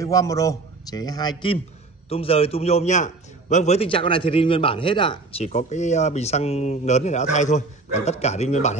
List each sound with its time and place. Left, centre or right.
0.0 s a man's voice: centre